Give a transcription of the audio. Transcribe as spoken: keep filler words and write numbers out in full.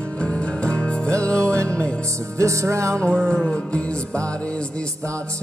Fellow inmates of this round world, these bodies, these thoughts.